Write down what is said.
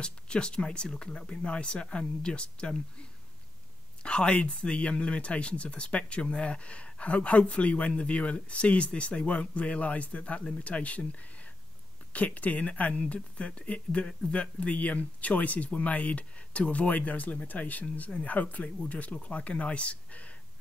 Just makes it look a little bit nicer and just hides the limitations of the spectrum there. Hopefully when the viewer sees this, they won't realize that that limitation kicked in and that the choices were made to avoid those limitations, and hopefully it will just look like a nice